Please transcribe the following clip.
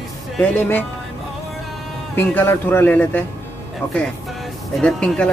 पहले मैं pink colour थोड़ा ले लेते हैं। ओके, इधर पिंक कलर।